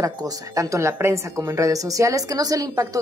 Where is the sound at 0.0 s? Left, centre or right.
Right.